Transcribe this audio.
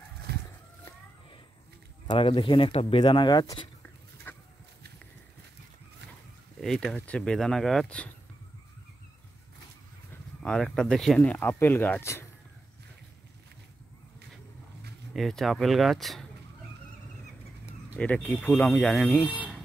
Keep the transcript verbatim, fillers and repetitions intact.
তার আগে দেখিয়ে নিই একটা বেদানা গাছ। এইটা হচ্ছে বেদানা গাছ। আর একটা দেখিয়ে নি আপেল গাছ। এই হচ্ছে আপেল গাছ। এটা কি ফুল আমি জানিনি।